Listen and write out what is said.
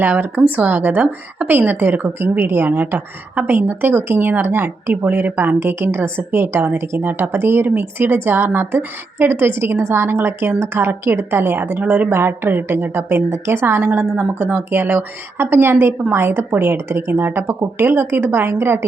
എല്ലാവർക്കും സ്വാഗതം. അപ്പോൾ ഇന്നത്തെ ഒരു കുക്കിംഗ് വീഡിയോ ആണ് കേട്ടോ. അപ്പോൾ ഇന്നത്തെ കുക്കിംഗ് എന്ന് പറഞ്ഞാൽ അടിപൊളി ഒരു പാൻ കേക്കിന്റെ റെസിപ്പി ആയിട്ടാണ് വന്നിരിക്കുന്നത് കേട്ടോ. അപ്പോൾ ഈ ഒരു മിക്സിയുടെ ജാറിനകത്ത് എടുത്തു വെച്ചിരിക്കുന്ന സാധനങ്ങളൊക്കെ ഒന്ന് കറക്കി എടുത്താലേ അതിനുള്ളൊരു ബാറ്റർ കിട്ടും കേട്ടോ. അപ്പോൾ എന്തൊക്കെയാണ് സാധനങ്ങളെന്ന് നമുക്ക് നോക്കിയാലോ. അപ്പോൾ ഞാൻ ദേ ഇപ്പം മൈദപ്പൊടിയാണ് എടുത്തിരിക്കുന്നത് കേട്ടോ. അപ്പോൾ കുട്ടികൾക്കൊക്കെ ഇത് ഭയങ്കരമായിട്ട്